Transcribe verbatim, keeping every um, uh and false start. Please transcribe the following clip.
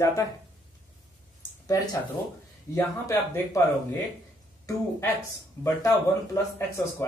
जाता है। प्यारे छात्रों, यहाँ पे आप देख पा रहे होंगे टू एक्स बटा one plus x square.